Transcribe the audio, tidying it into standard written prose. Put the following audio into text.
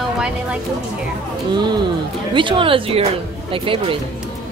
Why they like living here. Which one was your, like, favorite?